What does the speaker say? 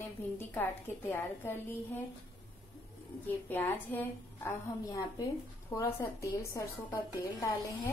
भिंडी काट के तैयार कर ली है, ये प्याज है। अब हम यहाँ पे थोड़ा सा तेल, सरसों का तेल डाले हैं।